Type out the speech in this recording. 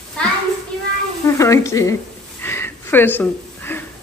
Окей. Fashion.